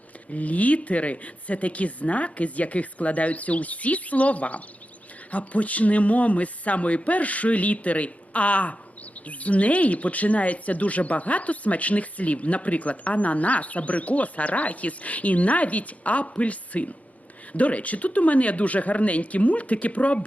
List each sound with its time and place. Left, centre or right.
0.3 s speech: left